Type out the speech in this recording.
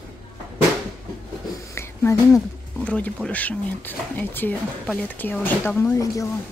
Новинок вроде больше нет. Эти палетки я уже давно видела.